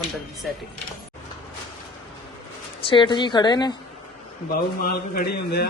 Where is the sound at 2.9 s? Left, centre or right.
Centre.